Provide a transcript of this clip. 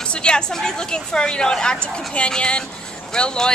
So yeah, if somebody's looking for, you know, an active companion, real loyal.